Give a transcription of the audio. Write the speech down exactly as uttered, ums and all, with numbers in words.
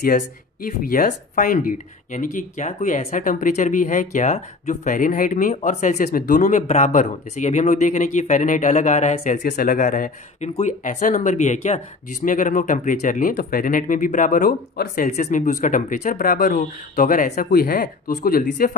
If yes find it, यानी कि क्या कोई ऐसा टेम्परेचर भी है क्या जो फ़ारेनहाइट में और सेल्सियस में दोनों में बराबर हो। जैसे कि अभी हम लोग देख रहे हैं कि फ़ारेनहाइट अलग आ रहा है, सेल्सियस अलग आ रहा है, लेकिन कोई ऐसा नंबर भी है क्या जिसमें अगर हम लोग टेम्परेचर लें तो फ़ारेनहाइट में भी बराबर हो और सेल्सियस में भी उसका टेम्परेचर बराबर हो। तो अगर ऐसा कोई है तो उसको जल्दी से।